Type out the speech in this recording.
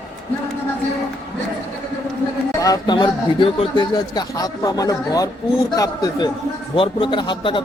First আমার video করতে এসে আজকে হাত পা মানে ভরপুর কাঁপতেছে, ভরপুর আকারে হাত পা।